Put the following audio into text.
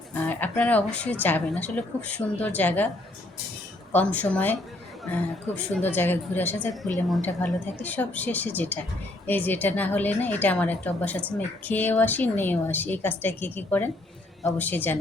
আর আপনারা অবশ্যই যাবেন, আসলে খুব সুন্দর জায়গা, কম সময়ে খুব সুন্দর জায়গায় ঘুরে আসা যায়, ঘুরলে মনটা ভালো থাকে। সব শেষে যেটা, এই যেটা না হলে না, এটা আমার একটা অভ্যাস আছে, আমি খেয়েও আসি নিয়েও আসি। এই কাজটা কে কী করেন অবশ্যই জানাবেন।